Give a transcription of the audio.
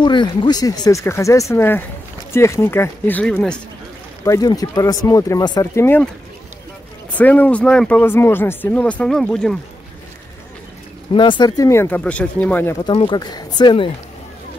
Куры, гуси, сельскохозяйственная техника и живность. Пойдемте просмотрим ассортимент. Цены узнаем по возможности. Но в основном будем на ассортимент обращать внимание, потому как цены